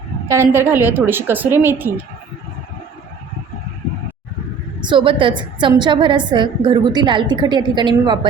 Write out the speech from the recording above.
त्यानंतर घालूया थोडीशी कसुरी मेथी. सोबतच चमचाभर असं घरगुती लाल तिखट या ठिकाणी मी वापर.